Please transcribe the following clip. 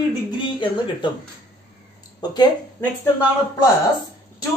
Degree എന്ന് കിട്ടും. Okay, next എന്താണ്? പ്ലസ് 2.